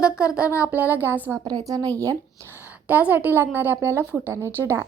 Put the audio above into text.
मोदक करताना आपल्याला गॅस वापरायचा नाही आहे, त्यासाठी लागणारे आपल्याला फुटाण्याची डाळ.